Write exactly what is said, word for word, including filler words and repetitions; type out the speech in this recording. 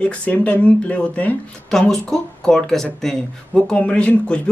एक same timing play होते हैं तो हम उसको कॉर्ड कह सकते हैं। वो कॉम्बिनेशन कुछ भी।